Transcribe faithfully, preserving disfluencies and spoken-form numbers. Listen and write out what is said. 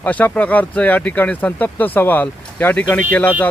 अशा प्रकारचं या ठिकाणी संतप्त सवाल या ठिकाणी केला जात.